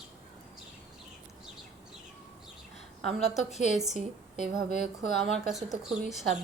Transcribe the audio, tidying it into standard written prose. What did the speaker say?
আমরা তো খেয়েছি এভাবে, আমার কাছে তো খুবই স্বাদ।